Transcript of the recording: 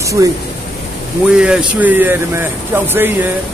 ရွှေငွေရယ်ရွှေရယ်ဒီမဲ့ကျောက်စိမ်းရယ်။